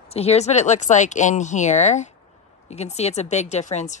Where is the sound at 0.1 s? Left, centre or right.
Left.